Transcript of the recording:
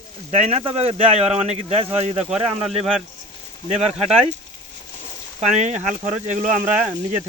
দেয় না, তবে দেয়, ওরা অনেকে দেয়, সহযোগিতা করে। আমরা লেবার খাটাই, পানি হাল খরচ এগুলো আমরা নিজে।